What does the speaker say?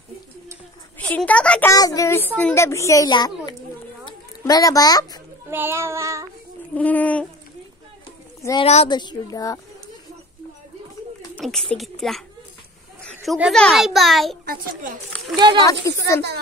Şimdi de geldi üstünde bir şeyler. Merhaba yap. Merhaba. Zehra da şurada. İkisi de gittiler. Çok güzel. Bye bye. Açık. At gitsin.